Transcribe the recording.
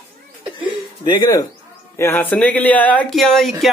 देख रहे हो, ये हंसने के लिए आया कि हाँ ये क्या।